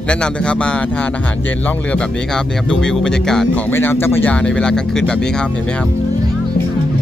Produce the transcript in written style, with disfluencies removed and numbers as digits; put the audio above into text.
แนะนำนะครับมาทานอาหารเย็นล่องเรือแบบนี้ครับนี่ครับดูวิวบรรยากาศของแม่น้ำเจ้าพระยาในเวลากลางคืนแบบนี้ครับเห็นไหมครับ